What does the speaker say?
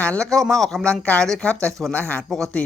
ารแล้วก็มาออกกำลังกายด้วยครับ แต่ส่วนอาหารปกติ